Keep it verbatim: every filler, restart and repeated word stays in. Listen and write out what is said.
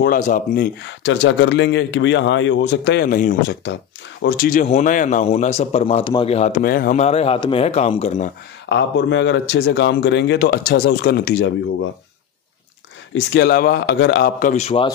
थोड़ा सा अपनी चर्चा कर लेंगे कि भैया हाँ ये हो सकता है या नहीं हो सकता। और चीज़ें होना या ना होना सब परमात्मा के हाथ में है, हमारे हाथ में है काम करना। आप और मैं अगर अच्छे से काम करेंगे तो अच्छा सा उसका नतीजा भी होगा। इसके अलावा अगर आपका विश्वास।